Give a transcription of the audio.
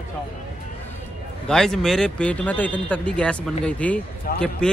Guys मेरे पेट में तो इतनी तगड़ी गैस बन गई थी कि पेट।